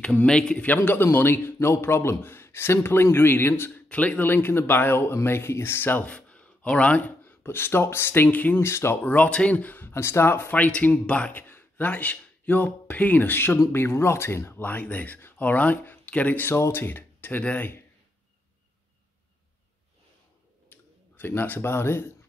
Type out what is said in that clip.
Can make it. If you haven't got the money, no problem. Simple ingredients. Click the link in the bio and make it yourself. All right? But stop stinking, stop rotting, and start fighting back. Your penis shouldn't be rotting like this. All right? Get it sorted today. I think that's about it.